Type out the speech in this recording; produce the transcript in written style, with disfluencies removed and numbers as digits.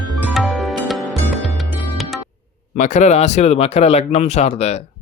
மகர ராசி அல்லது மகர லக்னம் சார்ந்த.